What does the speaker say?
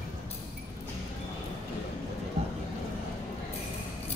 我就打電。